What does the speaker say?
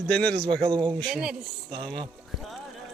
Deneriz bakalım olmuş mu? Deneriz. Tamam.